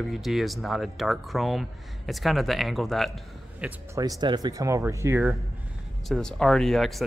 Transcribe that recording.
is not a dark chrome. It's kind of the angle that it's placed at. If we come over here to this RDX